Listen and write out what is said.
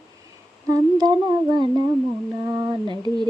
నందనవనమున నడి.